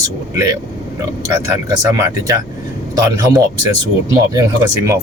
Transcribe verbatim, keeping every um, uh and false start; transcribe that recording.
สูทแล้วเนาะก็ท่านก็สามารถที่จะตอนเขามอบเสื้อสูทมอบหยังเขาก็สิมอบ